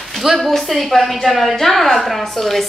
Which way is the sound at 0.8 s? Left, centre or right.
Centre.